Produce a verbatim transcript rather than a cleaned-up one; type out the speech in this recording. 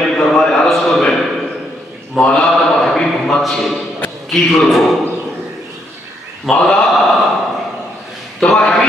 দরবারে আরজ করবেন, মাওলা তোমার হাবিব ঘুমাচ্ছে, কি করব? মাওলা তোমার হাবিব।